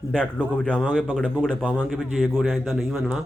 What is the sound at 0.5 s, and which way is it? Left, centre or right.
Speech, left.